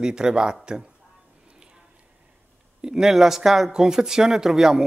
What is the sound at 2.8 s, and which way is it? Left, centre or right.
Speech, centre.